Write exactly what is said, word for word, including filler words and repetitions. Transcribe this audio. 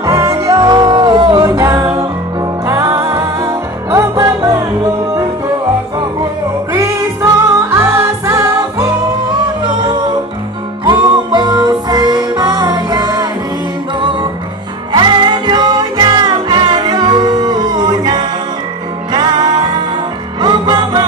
Anyonya ka Obama. Kristo asafo no kumbo sema ya hino. Enyonya, enyonya ka Obama.